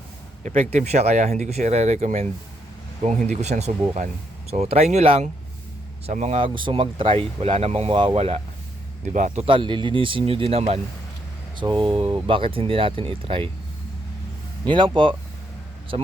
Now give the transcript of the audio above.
Effective siya kaya hindi ko siya i-recommend kung hindi ko siya nasubukan. So try nyo lang. Sa mga gusto mag-try, wala namang mawawala. 'Di ba? Total, lilinisin nyo din naman. So bakit hindi natin i-try? Yun lang po.